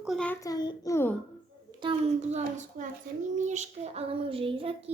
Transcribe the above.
Колекція, ну, там була у нас колекція мімішки, але ми вже її закінчили.